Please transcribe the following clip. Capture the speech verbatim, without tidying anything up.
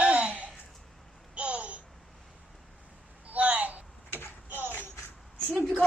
Şunu bir.